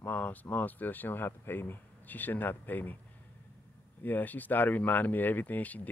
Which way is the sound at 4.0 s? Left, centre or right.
Left.